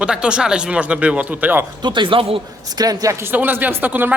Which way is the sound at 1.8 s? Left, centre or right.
Right.